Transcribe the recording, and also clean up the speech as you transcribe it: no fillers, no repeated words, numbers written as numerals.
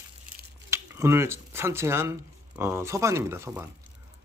오늘 산채한 서반입니다. 서반.